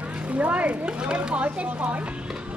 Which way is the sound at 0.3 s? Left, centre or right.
Right.